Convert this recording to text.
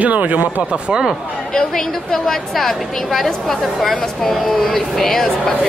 Não, de uma plataforma? Eu vendo pelo WhatsApp. Tem várias plataformas como OnlyFans,